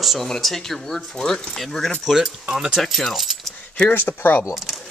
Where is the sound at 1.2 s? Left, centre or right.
Centre.